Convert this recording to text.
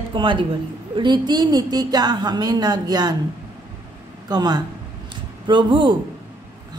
কমা দিব লাগিব। ৰীতি নীতি কা হামে না জ্ঞান, কমা, প্ৰভু।